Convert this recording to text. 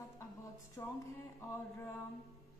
आप बहुत स्ट्रांग हैं और।